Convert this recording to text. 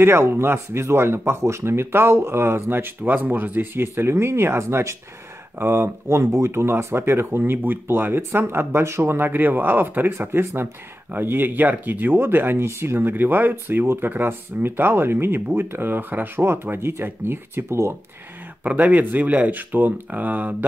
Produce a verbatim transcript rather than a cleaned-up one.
Материал у нас визуально похож на металл, значит, возможно, здесь есть алюминий, а значит, он будет у нас, во-первых, он не будет плавиться от большого нагрева, а во-вторых, соответственно, яркие диоды, они сильно нагреваются, и вот как раз металл, алюминий будет хорошо отводить от них тепло. Продавец заявляет, что